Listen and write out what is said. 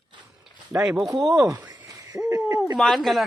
ได้บ่ครู โอ้หมานขนาด